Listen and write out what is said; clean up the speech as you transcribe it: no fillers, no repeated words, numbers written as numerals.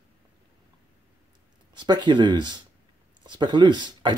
Speculoos. Speculoos. I